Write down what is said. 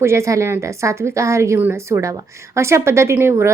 पूजा झाल्यानंतर सात्विक आहार घेऊनच सोडावा. अशा पद्धतीने व्रत.